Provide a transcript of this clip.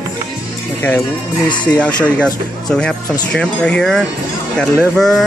Okay, let me see. I'll show you guys. So we have some shrimp right here. Got liver.